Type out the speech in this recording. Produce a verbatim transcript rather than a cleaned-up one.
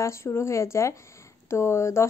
শুরু হয়ে যায়। তো দশ।